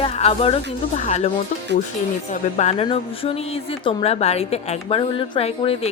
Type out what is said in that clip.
আবারও কিন্তু ভালো মতো কষিয়ে নিতে হবে। বানানো ভীষণই ইজি, তোমরা বাড়িতে একবার হলেও ট্রাই করে।